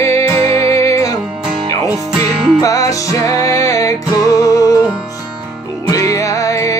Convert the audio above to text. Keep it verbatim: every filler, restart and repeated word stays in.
am. Don't fit my shackles the way I